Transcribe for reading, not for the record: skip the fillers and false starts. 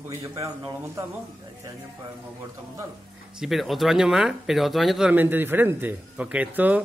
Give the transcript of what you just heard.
Un poquillo peor, no lo montamos, este año pues hemos vuelto a montarlo. Sí, pero otro año más, pero otro año totalmente diferente, porque esto.